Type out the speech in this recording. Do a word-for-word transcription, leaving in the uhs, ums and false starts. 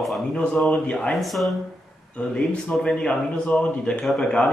Auf Aminosäuren, die einzeln äh, lebensnotwendige Aminosäuren, die der Körper gar nicht